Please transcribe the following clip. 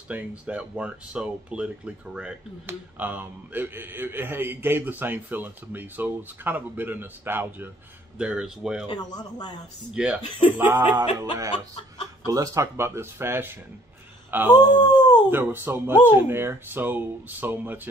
Things that weren't so politically correct. It gave the same feeling to me. So it was kind of a bit of nostalgia there as well. And a lot of laughs. Yeah, a lot of laughs. But let's talk about this fashion. There was so much in there. So much.